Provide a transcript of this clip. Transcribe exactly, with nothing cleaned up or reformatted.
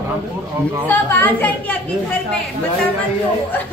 सब आ जाएंगे आपके घर में, पता मत हो।